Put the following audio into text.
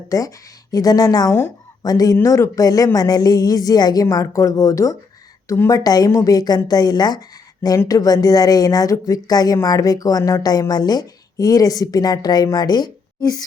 ಇದನ್ನು ನಾವು ಒಂದು 200 ರೂಪಾಯಲ್ಲೇ ಮನೆಯಲ್ಲಿ ಈಸಿಯಾಗಿ ಮಾಡ್ಕೊಳ್ಬೋದು. ತುಂಬ ಟೈಮು ಬೇಕಂತ ಇಲ್ಲ. ನೆಂಟರು ಬಂದಿದ್ದಾರೆ, ಏನಾದರೂ ಕ್ವಿಕ್ಕಾಗಿ ಮಾಡಬೇಕು ಅನ್ನೋ ಟೈಮಲ್ಲಿ ಈ ರೆಸಿಪಿನ ಟ್ರೈ ಮಾಡಿ. ಈ.